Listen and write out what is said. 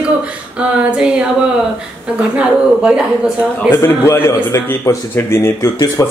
चाहिँ अब घटनाहरू भइराखेको छ। पनि बुवाले हजुरलाई केही प्रशिक्षण दिने त्यो त्यसपछि।